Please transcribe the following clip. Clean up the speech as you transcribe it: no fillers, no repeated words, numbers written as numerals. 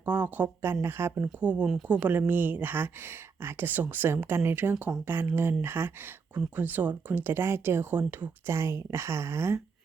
ก็คบกันนะคะ เป็นคู่บุญคู่บารมีนะคะ อาจจะส่งเสริมกันในเรื่องของการเงินนะคะ คุณคนโสดคุณจะได้เจอคนถูกใจนะคะ